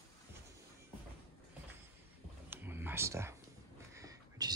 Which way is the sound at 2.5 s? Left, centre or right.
Centre.